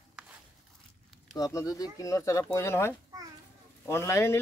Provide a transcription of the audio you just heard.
তো আপনাদের যদি কিন্নর চারা প্রয়োজন হয় অনলাইনে।